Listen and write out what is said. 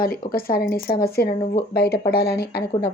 ఒకసారి నీ సమస్యను నువ్వు బయటపడాలని అనుకున్నప్పుడు.